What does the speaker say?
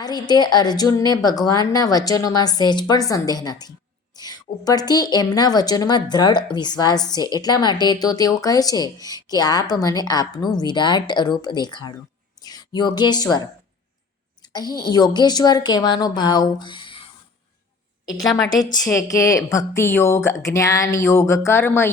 આ રીતે અર્જુનને ભગવાનના વચનોમાં સહેજ પણ સંદેહ નથી. ઉપરથી એમના વચનોમાં દ્રઢ વિશ્વાસ છે, એટલા માટે તો તેઓ કહે છે કે આપ મને આપનું વિરાટ રૂપ દેખાડો. યોગેશ્વર, અહીં યોગેશ્વર કહેવાનો ભાવ એટલા માટે જ છે કે ભક્તિ યોગ, જ્ઞાન યોગ, કર્મ.